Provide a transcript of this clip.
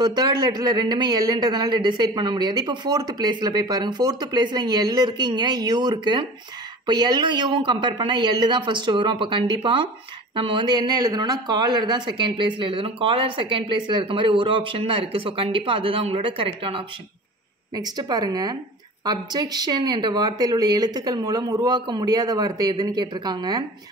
So third லெட்டரில் ரெண்டுமே எல்லுன்றதுனால decide பண்ண முடியாது. இப்போ ஃபோர்த்து பிளேஸில் போய் பாருங்கள். ஃபோர்த்து பிளேஸில் இங்கே எல் இருக்குது, இங்கே யூ இருக்குது. இப்போ எல்லும் யூவும் கம்பேர் பண்ணால் எல்லு தான் ஃபஸ்ட்டு வரும். அப்போ கண்டிப்பாக நம்ம வந்து என்ன எழுதணும்னா காலர் தான் செகண்ட் பிளேஸில் எழுதணும். காலர் செகண்ட் பிளேஸில் இருக்க மாதிரி ஒரு ஆப்ஷன் தான் இருக்குது. ஸோ கண்டிப்பாக அதுதான் உங்களோட கரெக்டான ஆப்ஷன். நெக்ஸ்ட்டு பாருங்கள், அப்ஜெக்ஷன் என்ற வார்த்தையில் உள்ள எழுத்துக்கள் மூலம் உருவாக்க முடியாத வார்த்தை எதுன்னு கேட்டிருக்காங்க.